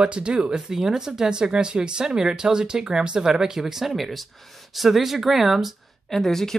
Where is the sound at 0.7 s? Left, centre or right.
Centre.